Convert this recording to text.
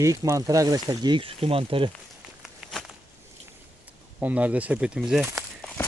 Geyik mantarı arkadaşlar. Geyik sütü mantarı. Onlar da sepetimize.